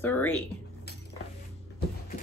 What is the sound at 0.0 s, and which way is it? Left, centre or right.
Speech, centre.